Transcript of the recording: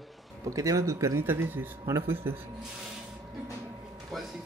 ¿Por qué tienes tus piernitas, dices? ¿Dónde fuiste?